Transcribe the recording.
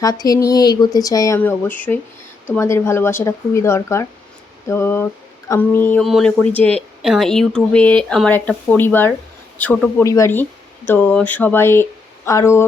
সাথে নিয়ে এগোতে চাই আমি অবশ্যই। তোমাদের ভালোবাসাটা খুবই দরকার। তো আমি মনে করি যে ইউটিউবে আমার একটা পরিবার, ছোট পরিবারই, তো সবাই আরও।